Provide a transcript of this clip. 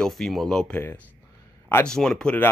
Teofimo Lopez. I just want to put it out.